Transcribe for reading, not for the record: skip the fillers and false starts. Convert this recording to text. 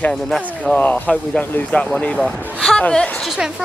And that's, oh, I hope we don't lose that one either. Havertz just went through.